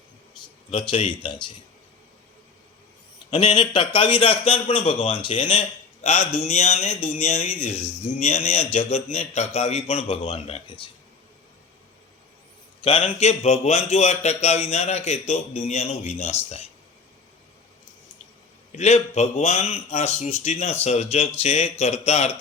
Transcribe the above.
રચયિતા છે અને એને ટકાવી રાખનાર પણ ભગવાન છે. એને આ દુનિયાને, આ જગતને ટકાવી પણ ભગવાન રાખે છે. કારણ કે ભગવાન જો આ ટકાવી ના રાખે તો દુનિયાનો વિનાશ થાય. એટલે ભગવાન આ સૃષ્ટિના સર્જક છે, કર્તા.